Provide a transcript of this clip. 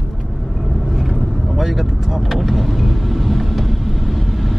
And why you got the top open?